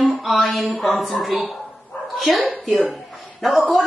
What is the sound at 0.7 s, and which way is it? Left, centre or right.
A woman's voice, centre.